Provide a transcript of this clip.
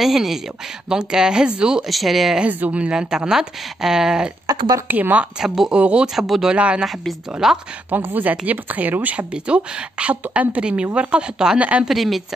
رايحين يجيو. Donc هزوا من الإنترنت أكبر قيمة، تحبوا اورو، تحبوا دولار، أنا حبيت دولار. Donc vous êtes libres تخيروا واش حبيتوا. حطوا imprimer ورقة وحطوا، أنا imprimيت.